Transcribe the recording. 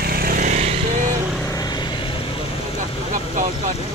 Te,